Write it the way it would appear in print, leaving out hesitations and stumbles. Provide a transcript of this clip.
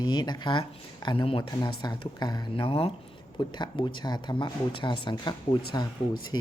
นี้นะคะ อนุโมทนาสาธุการเนาะพุทธบูชาธรรมบูชาสังฆบูชาปูเช